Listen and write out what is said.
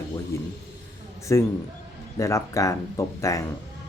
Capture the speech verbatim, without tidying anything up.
หัวหิน ซึ่งได้รับการตกแต่ง